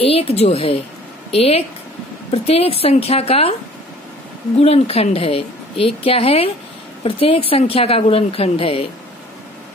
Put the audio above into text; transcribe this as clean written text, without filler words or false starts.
एक जो है, एक प्रत्येक संख्या का गुणनखंड है। एक क्या है? प्रत्येक संख्या का गुणनखंड है।